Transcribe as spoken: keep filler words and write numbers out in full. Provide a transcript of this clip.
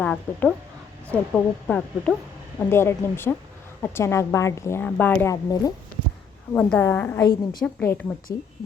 ಹಾಕ್ಬಿಟ್ಟು ಸ್ವಲ್ಪ ಉಪ್ಪು ಹಾಕ್ಬಿಟ್ಟು ಒಂದೆರಡು ನಿಮಿಷ ಅದು ಚೆನ್ನಾಗಿ ಬಾಡಲಿ. ಬಾಡಿ ಆದಮೇಲೆ ಒಂದು ಐದು ನಿಮಿಷ ಪ್ಲೇಟ್ ಮುಚ್ಚಿ.